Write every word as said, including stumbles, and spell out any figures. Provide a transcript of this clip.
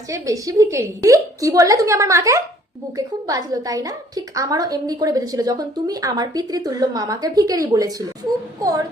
চেয়ে বেশি ভিকেরি। কি কি বললে তুমি আমার মাকে? বুকে খুব বাজলো, তাই না? ঠিক আমারও এমনি করে বেজেছিল যখন তুমি আমার পিতৃতুল্য মামাকে ভিখারি বলেছিলে। চুপ কর।